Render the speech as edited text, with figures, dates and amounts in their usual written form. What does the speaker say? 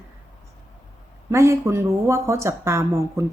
ไม่ให้คุณรู้ว่าเขาจับตามองคุณ